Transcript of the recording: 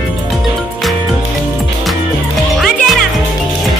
On చేయరా.